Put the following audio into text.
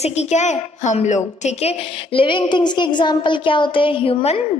कि क्या है, हम लोग, ठीक है। लिविंग थिंग्स के एग्जाम्पल क्या होते हैं, ह्यूमन।